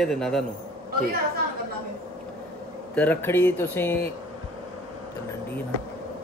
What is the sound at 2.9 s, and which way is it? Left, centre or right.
Speech, centre.